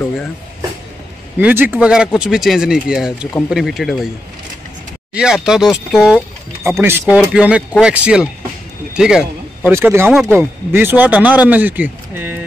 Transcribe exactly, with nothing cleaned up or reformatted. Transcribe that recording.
हो गया है। म्यूजिक वगैरह कुछ भी चेंज नहीं किया है, जो कंपनी फिटेड है वही है। ये आता दोस्तों अपनी स्कॉर्पियो में कोएक्सियल, ठीक है। और इसका दिखाऊं आपको बीस वाट है ना R M S इसकी।